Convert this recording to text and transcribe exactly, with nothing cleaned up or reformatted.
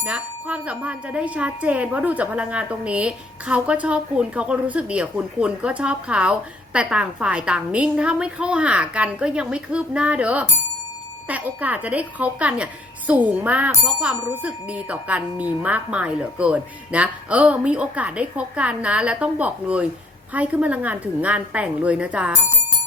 นะความสัมพันธ์จะได้ชัดเจนเพราะดูจากพลังงานตรงนี้ เขาก็ชอบคุณเขาก็รู้สึกดีกับคุณคุณก็ชอบเขา แต่ต่างฝ่ายต่างนิ่งถ้าไม่เข้าหากันก็ยังไม่คืบหน้าเด้อ แต่โอกาสจะได้คบกันเนี่ยสูงมาก เพราะความรู้สึกดีต่อกันมีมากมายเหลือเกินนะเออ มีโอกาสได้คบกันนะ และต้องบอกเลยไพ่ขึ้นพลังงานถึงงานแต่งเลยนะจ๊ะ